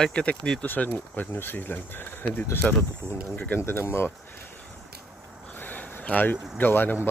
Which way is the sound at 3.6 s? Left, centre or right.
Left.